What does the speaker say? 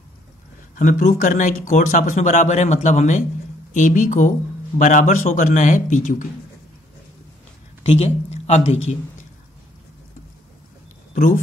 हमें प्रूव करना है कि कॉर्ड्स आपस में बराबर है, मतलब हमें AB को बराबर शो करना है PQ के। ठीक है, अब देखिए प्रूफ।